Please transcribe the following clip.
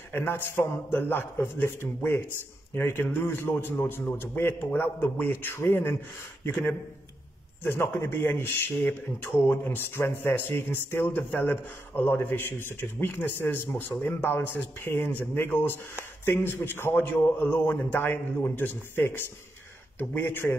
And that's from the lack of lifting weights. You know, you can lose loads and loads and loads of weight, but without the weight training, there's not going to be any shape and tone and strength there. So you can still develop a lot of issues such as weaknesses, muscle imbalances, pains and niggles, things which cardio alone and diet alone doesn't fix. The weight training.